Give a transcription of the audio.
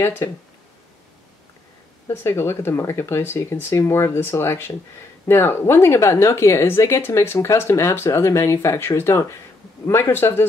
Get to. Let's take a look at the marketplace so you can see more of the selection. Now, one thing about Nokia is they get to make some custom apps that other manufacturers don't. Microsoft doesn't